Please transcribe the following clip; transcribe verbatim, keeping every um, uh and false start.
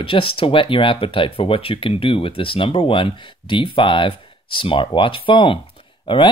Just to whet your appetite for what you can do with this number one D five smartwatch phone. All right.